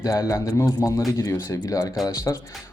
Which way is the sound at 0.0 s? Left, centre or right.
Left.